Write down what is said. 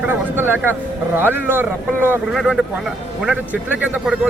వసతులు లేక రాళ్ళల్లో రప్పల్లో అక్కడ ఉన్నటువంటి చెట్ల కింద పడుకో.